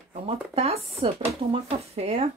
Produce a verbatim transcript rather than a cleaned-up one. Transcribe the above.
É uma taça pra tomar café.